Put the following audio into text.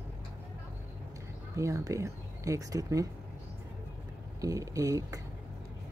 यहाँ पे एक स्टिच में ये एक।